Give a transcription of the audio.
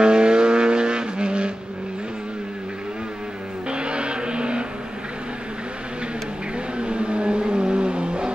(no speech)